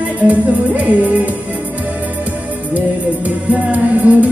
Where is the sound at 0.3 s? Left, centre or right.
Right.